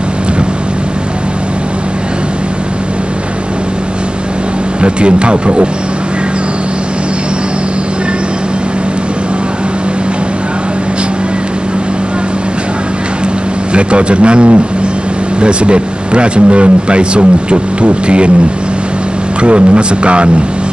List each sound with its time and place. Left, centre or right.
4.8 s speech: right
13.7 s speech: right
19.4 s speech: right